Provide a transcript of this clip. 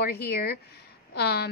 Here.